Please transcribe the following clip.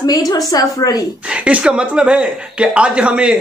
Made herself ready. इसका मतलब है कि आज हमें।